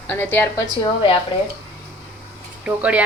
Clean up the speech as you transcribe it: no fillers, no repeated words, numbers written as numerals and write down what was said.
અને ત્યાર પછી હવે આપણે ઢોકળિયા.